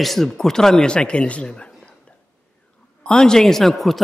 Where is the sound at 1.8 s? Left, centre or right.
Left.